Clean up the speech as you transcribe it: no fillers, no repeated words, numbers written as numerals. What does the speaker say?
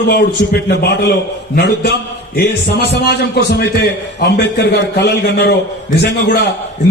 మహానుభావుడు చూపెట్టిన బాటలో నడుద్దాం. ఏ సమసమాజం కోసమైతే అంబేద్కర్ గారు కలలు కన్నారో నిజంగా కూడా.